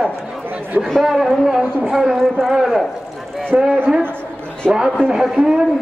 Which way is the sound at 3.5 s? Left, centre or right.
Right.